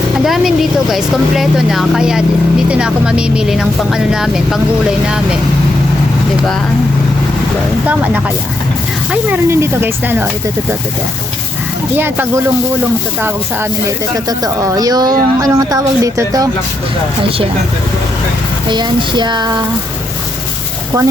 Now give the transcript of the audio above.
Ang dami dito guys, kompleto na. Kaya dito na ako mamimili ng pang ano namin, panggulay namin. 'Di ba? Tama na kaya. Ay, meron din dito guys na ano, ito. Ayan, pagulong-gulong ito tawag sa amin dito. Ito, totoo. Yung, ano nga tawag dito to? Ayan siya. Ayan siya. Kung ano.